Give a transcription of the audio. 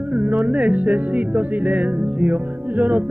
No necesito silencio, yo no.